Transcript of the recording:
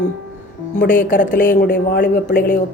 உம்முடைய கரத்திலே எங்களுடைய வாலிப பிள்ளைகளை.